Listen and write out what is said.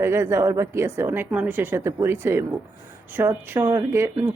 জায়গায় যাওয়ার বাকি আছে, অনেক মানুষের সাথে পরিচয় হইব। সৎসঙ্গে।